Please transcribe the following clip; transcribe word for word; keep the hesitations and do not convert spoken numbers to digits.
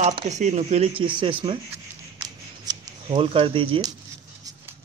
आप किसी नुकीली चीज़ से इसमें होल कर दीजिए।